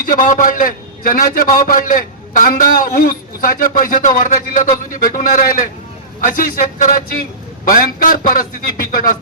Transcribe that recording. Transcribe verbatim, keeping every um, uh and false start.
भाव पाडले, चण्याचे भाव पाडले, कांदा, ऊस, ऊसाचे पैसे तर वर्धा जिल्ह्यात अजूनही भेटून नाही राहिले. अशी शेतकऱ्याची भयंकर परिस्थिती बिकट.